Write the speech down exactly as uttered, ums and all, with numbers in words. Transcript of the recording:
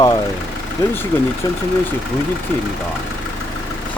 연식은 이천칠 년식 브이지티입니다.